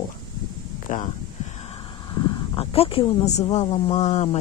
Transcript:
А как его называла мама?